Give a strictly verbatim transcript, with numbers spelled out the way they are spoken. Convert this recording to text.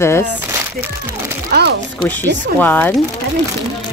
This Oh. Squishy Squad.